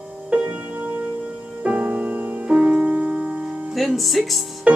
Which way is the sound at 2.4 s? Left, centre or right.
Right.